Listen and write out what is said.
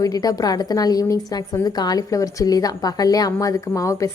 விட்டுட்டு அப்புறம் அடுத்த நாள் ஈவினிங் ஸ்நாக்ஸ் வந்து காலிஃப்ளவர் சில்லி தான். பகல்லே அம்மா அதுக்கு மாவு.